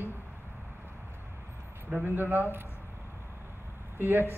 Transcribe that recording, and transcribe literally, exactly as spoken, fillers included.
Rabindranath, P X.